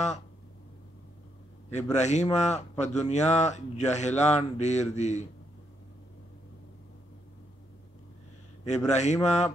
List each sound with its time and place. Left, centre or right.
1.7 s speech: left
8.6 s speech: left